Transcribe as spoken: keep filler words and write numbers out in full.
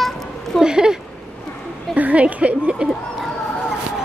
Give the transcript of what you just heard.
Oh my goodness.